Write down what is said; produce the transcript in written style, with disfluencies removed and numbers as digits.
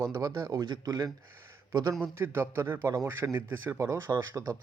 বন্দ্যোপাধ্যায় অভিযোগ তুললেন, প্রধানমন্ত্রীর দপ্তরের পরামর্শের নির্দেশের পরও স্বরাষ্ট্র দপ্তর।